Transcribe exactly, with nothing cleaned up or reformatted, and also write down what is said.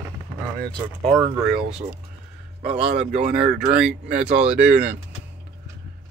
I mean, it's a bar and grill, so a lot of them go in there to drink, and that's all they do. And then